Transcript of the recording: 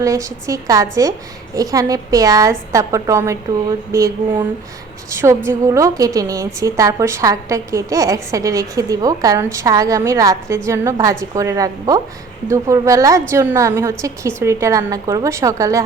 এসেছি কাজে। এখানে পেঁয়াজ, তারপর টমেটো, বেগুন, সবজিগুলো কেটে নিয়েছি। তারপর শাকটা কেটে এক সাইডে রেখে দিব, কারণ শাক আমি রাত্রের জন্য ভাজি করে রাখবো। দুপুরবেলার জন্য আমি হচ্ছে খিচুড়িটা রান্না করব। সকালে।